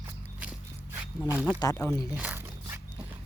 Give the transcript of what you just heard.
มันเอามาตัดเอานี่เลย